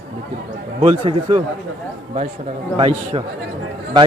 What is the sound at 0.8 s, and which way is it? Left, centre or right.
Speech, right.